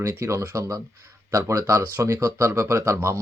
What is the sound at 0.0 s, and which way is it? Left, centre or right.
Speech, right.